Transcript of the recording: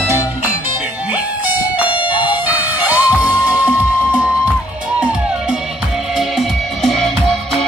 In the mix.